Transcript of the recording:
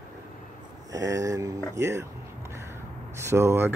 And yeah, so I